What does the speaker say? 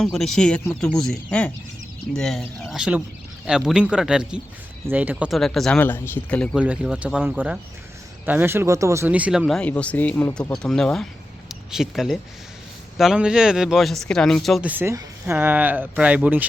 করে সেই একমাত্র বুঝে, হ্যাঁ, যে আসলে বোর্ডিং করাটা আর কি, যে এটা কতটা একটা ঝামেলা এই শীতকালে কোয়েল পাখির বাচ্চা পালন করা। তো আমি আসলে গত বছর নিয়েছিলাম না, এই বছরই মূলত প্রথম নেওয়া শীতকালে। তো আলহামদুলিল্লাহ এদের বয়স আজকে রানিং চলতেছে, প্রায় বোর্ডিং।